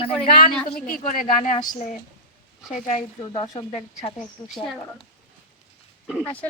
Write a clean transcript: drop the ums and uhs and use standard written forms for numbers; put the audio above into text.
মানে গান তুমি কি করে গানে আসলে সেটা একটু দর্শকদের সাথে একটু শেয়ার করো। আসলে।